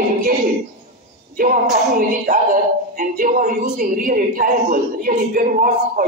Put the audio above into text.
Educated. They were talking with each other and they were using really terrible, really bad words for.